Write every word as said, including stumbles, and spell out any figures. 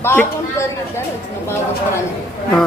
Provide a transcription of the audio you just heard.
బాగుంది, జరిగిద్దని వచ్చిన, బాగా వస్తారని.